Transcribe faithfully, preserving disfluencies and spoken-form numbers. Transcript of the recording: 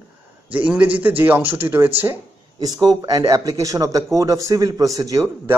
যে ইংরেজিতে যে অংশটি রয়েছে, Scope and application of the Code of Civil Procedure.